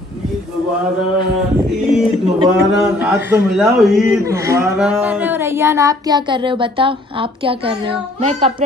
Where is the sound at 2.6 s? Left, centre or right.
Centre.